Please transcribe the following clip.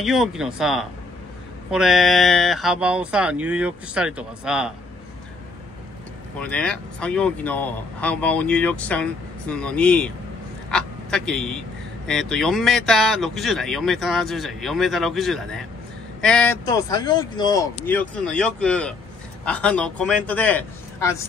業機のさ、これ、幅をさ、入力したりとかさ、これね、作業機の幅を入力したりするのに、あ、さっき、4メーター60だね。4メーター70じゃない。4メーター60だね。作業機の入力するのよく、コメントで、あ、